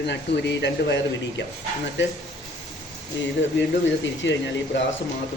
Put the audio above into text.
നട്ടൂരി രണ്ട് വയർ വിടിയിക്കാം. എന്നിട്ട് ഇത് വീണ്ടും ഇത് തിരിച്ചു കഴിഞ്ഞാൽ ഈ ബ്രാസ് മാത്രം.